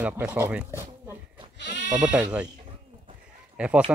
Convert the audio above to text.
Olha, o pessoal ver. Pode botar eles aí. Reforçando.